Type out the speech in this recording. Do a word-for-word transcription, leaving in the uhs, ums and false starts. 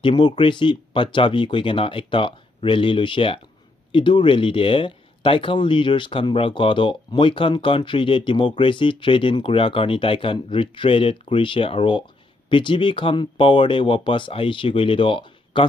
Democracy bachabi koi kena ekta rally loise. Etu rally de taikhan leaders khan para koa toh moikhan country de democracy threaten kuria karne taikhan retreated kurishe aro B J P khan power de wapas ahishe koile toh.